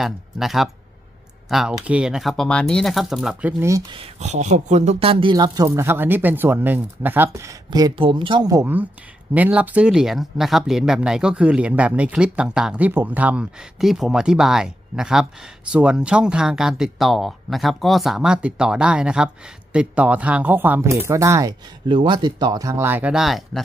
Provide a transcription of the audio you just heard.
กันนะครับ โอเคนะครับประมาณนี้นะครับสำหรับคลิปนี้ขอขอบคุณทุกท่านที่รับชมนะครับอันนี้เป็นส่วนหนึ่งนะครับเพจผมช่องผมเน้นรับซื้อเหรียญนะครับเหรียญแบบไหนก็คือเหรียญแบบในคลิปต่างๆที่ผมทำที่ผมอธิบายนะครับส่วนช่องทางการติดต่อนะครับก็สามารถติดต่อได้นะครับติดต่อทางข้อความเพจก็ได้หรือว่าติดต่อทางไลน์ก็ได้นะ